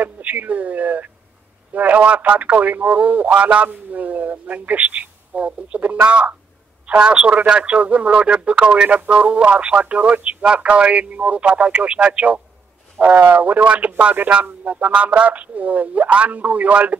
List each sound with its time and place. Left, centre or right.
0.0 s speech: right